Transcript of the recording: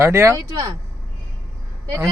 போயிட்டு வா.